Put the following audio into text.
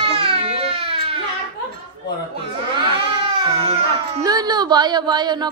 लु लु, भयो भयो।